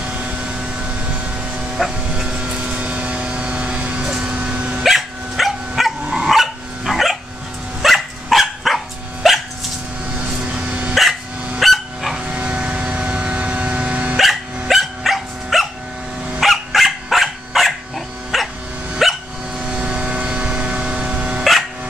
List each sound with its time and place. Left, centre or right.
0.0 s a sound: right
1.8 s vehicle: centre
4.8 s dog: centre
10.4 s dog: centre
11.6 s dog: centre
12.2 s vehicle: centre
14.1 s dog: centre
19.6 s vehicle: centre